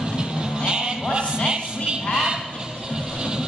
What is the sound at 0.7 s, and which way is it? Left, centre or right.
Sheep, right.